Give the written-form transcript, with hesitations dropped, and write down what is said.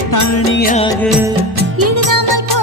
தனியாக. எழுதாமல்.